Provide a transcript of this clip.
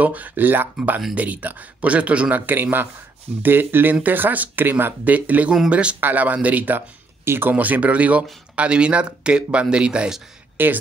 La banderita. Pues esto es una crema de lentejas, crema de legumbres a la banderita. Y como siempre os digo, adivinad qué banderita es. Es.